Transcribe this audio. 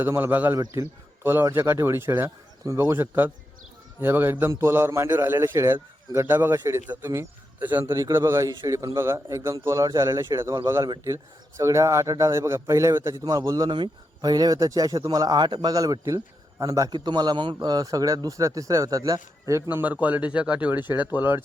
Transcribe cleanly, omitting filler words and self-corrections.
तुम्हाला बघायला भेटतील. तोलावरच्या काठीवाडी शेळ्या तुम्ही बघू शकतात. हे बघा, एकदम तोलावर मांडीवर आलेल्या शेळ्या आहेत. गड्डा बघा शेळीचा तुम्ही. त्याच्यानंतर इकडे बघा, ही शेळी पण बघा, एकदम तोलावरच्या आलेल्या शेळ्या तुम्हाला बघायला भेटतील. सगळ्या आठ आठ. हे बघा, पहिल्या वेताची तुम्हाला बोललो ना मी, पहिल्या वेताची अशा तुम्हाला आठ बघायला भेटतील आणि बाकी तुम्हाला मग सगळ्या दुसऱ्या तिसऱ्या वेतातल्या एक नंबर क्वालिटीच्या काठीवाडी शेळ्या तोलावर.